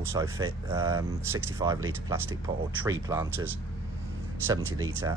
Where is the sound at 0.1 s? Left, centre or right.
Centre.